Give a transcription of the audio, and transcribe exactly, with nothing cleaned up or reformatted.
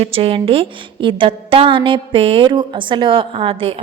చేయండి. ఈ దత్త అనే పేరు అసలు అదే.